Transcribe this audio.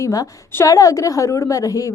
શાળા અગ્રહા રોડમાં રહે.